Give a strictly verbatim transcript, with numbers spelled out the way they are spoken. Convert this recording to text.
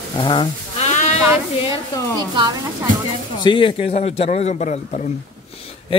Ajá. Ah, es cierto. Sí caben las charolas. Sí, es que esas charolas son para, para uno.